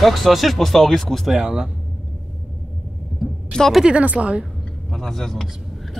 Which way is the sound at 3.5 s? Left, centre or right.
Left.